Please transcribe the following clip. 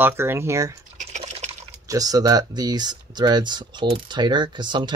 Locker in here, just so that these threads hold tighter, because sometimes